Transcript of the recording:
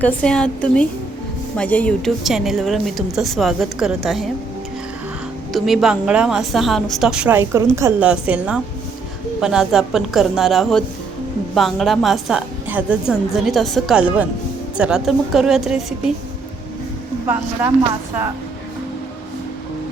कसे आहात तुम्ही? माझ्या यूट्यूब चॅनेलवर मी तुमचं स्वागत करत आहे. तुम्ही बांगडा मासा हा नुसता फ्राय करून खाल्ला असेल ना, पण आज आपण करणार आहोत बांगडा मासा ह्याचं झणझणीत असं कालवण. चला तर मग करूयात रेसिपी. बांगडा मासा.